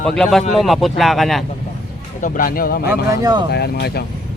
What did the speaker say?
Paglabas mo, maputla ka na. Ito brand new, no? May mga Oh, brand new. Tayo mga isang.